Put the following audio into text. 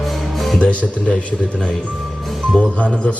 ദേശത്തിന്റെ ഐശ്വര്യത്തിനായി ബോധാനന്ദ.